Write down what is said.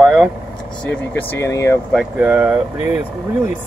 See if you could see any of like the really, really